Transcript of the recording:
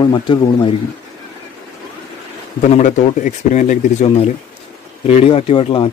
മറ്റൊരു റൂളുമായിരിക്കും. ഇപ്പോൾ നമ്മുടെ തോട്ട് എക്സ്പെരിമെൻറ്റിലേക്ക് തിരിച്ചു വന്നാൽ റേഡിയോ ആക്റ്റീവായിട്ടുള്ള.